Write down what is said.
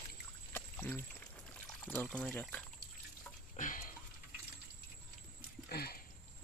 জল কমাই রাখ।